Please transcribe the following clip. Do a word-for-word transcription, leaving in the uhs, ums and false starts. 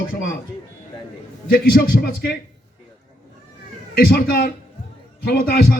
সমাজ, যে কৃষক সমাজকে এই সরকার ক্ষমতা আসা।